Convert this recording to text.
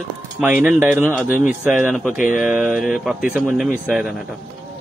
മൈന ഉണ്ടായിരുന്നു, അത് മിസ്സായതാണ്. ഇപ്പൊ ഒരു 10 ദിവസം മുന്നേ മിസ്സായതാണ് കേട്ടോ.